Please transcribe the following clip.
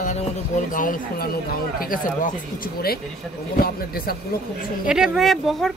কালারের মধ্যে গোল gown, ফুলানো gown, ঠিক আছে, বক্স কুচি করে ওগুলো আপনার ড্রেসআপগুলো খুব সুন্দর। এটা ভাইয়া বহর।